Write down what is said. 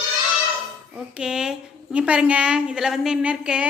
Okay, இங்கே பாருங்க, இதில் வந்து என்ன இருக்கு?